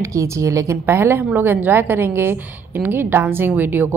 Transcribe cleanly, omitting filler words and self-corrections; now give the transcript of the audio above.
कीजिए। लेकिन पहले हम लोग एंजॉय करेंगे इनकी डांसिंग वीडियो को।